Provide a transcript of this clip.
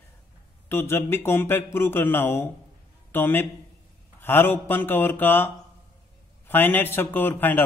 तो जब भी कॉम्पैक्ट प्रूव करना हो तो हमें हर ओपन कवर का फाइनाइट सब कवर फाइंड।